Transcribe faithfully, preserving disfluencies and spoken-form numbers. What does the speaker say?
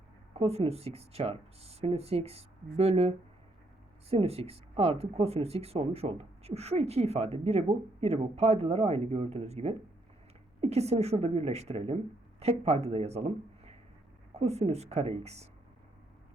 Kosinüs x çarpı sinüs x bölü sinüs x artı kosinüs x olmuş oldu. Şimdi şu iki ifade, biri bu, biri bu. Paydaları aynı gördüğünüz gibi. İkisini şurada birleştirelim. Tek paydada yazalım. Kosinüs kare x.